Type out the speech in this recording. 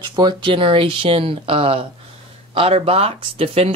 Fourth generation OtterBox Defender.